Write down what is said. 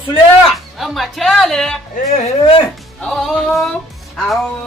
શું લે? આ માછા લે. એ હે. આવો આવો. આવો.